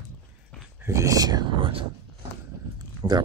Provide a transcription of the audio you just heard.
Вещи, вот. Да.